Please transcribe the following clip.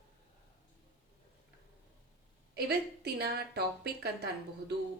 ಇವತ್ತಿನ ಟಾಪಿಕ್ ಅಂತ ಅನ್ಬಹುದು.